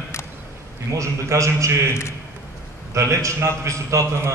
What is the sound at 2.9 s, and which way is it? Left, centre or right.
A man's voice, right.